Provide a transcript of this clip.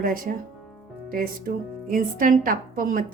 थोड्याशा taste instant ಅಪ್ಪಂ.